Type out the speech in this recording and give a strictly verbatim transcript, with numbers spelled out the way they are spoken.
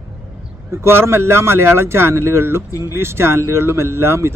മിക്കവാറും എല്ലാ മലയാളം ചാനലുകളിലും ഇംഗ്ലീഷ് ചാനലുകളിലും എല്ലാം ഇത്.